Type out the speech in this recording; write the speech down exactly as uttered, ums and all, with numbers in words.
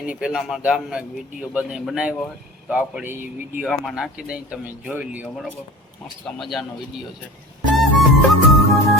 એની પહેલાં મારા ગામનો એક વિડીયો બધે બનાવ્યો હોય, તો આપણે એ વિડીયો આમાં નાખી દઈએ, તમે જોઈ લ્યો, બરાબર? મસ્ત મજાનો વિડીયો છે.